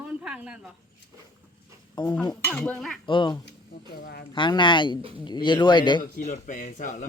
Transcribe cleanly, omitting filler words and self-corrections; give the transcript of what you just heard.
มันพังนั่นบ่ โอ้ พังเบื้องน่ะ เออ ทางหน้ายายรวยเด้ ขี่รถไปเช้าแล้ว